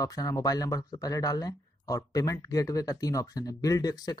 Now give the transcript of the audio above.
option है, mobile number सबसे पहले डाल लें, और पेमेंट गेटवे का 3 ऑप्शन है, बिलडेस्क से